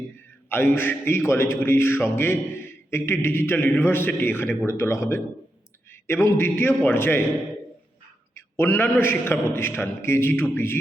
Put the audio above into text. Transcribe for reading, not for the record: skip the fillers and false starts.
আয়ুষ এই কলেজগুলির সঙ্গে একটি ডিজিটাল ইউনিভার্সিটি এখানে গড়ে তোলা হবে এবং দ্বিতীয় পর্যায়ে অন্যান্য শিক্ষা প্রতিষ্ঠান KG to PG.